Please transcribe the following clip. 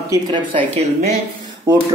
आपकी Krebs cycle में वो।